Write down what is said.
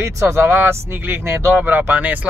Novico za vas, ni glih ne dobra, pa ne slaba.